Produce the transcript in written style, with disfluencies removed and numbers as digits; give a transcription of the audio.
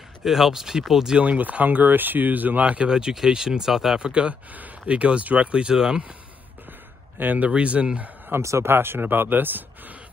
It helps people dealing with hunger issues and lack of education in South Africa. It goes directly to them. And the reason I'm so passionate about this